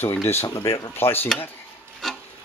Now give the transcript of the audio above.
So we can do something about replacing that.